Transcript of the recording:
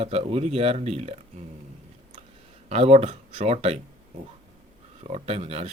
ഒരു ഗ്യാരണ്ടി ഇല്ല. അത് പോട്ടെ. Short time. ഓ, short time ഞാൻ.